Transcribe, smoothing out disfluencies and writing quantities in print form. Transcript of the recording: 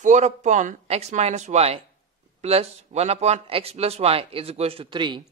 4 upon x minus y plus 1 upon x plus y is equals to 3.